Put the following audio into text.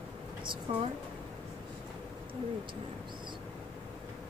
Score 3 times.